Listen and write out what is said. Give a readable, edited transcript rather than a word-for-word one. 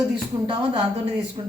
తీసుకుంటామో దాంతోనే తీసుకుంటాం.